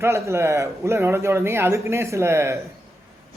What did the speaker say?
குற்றாலத்தில் உள்ள நுழைஞ்ச உடனே அதுக்குன்னே சில.